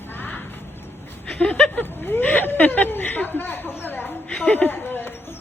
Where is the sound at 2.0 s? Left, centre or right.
Left.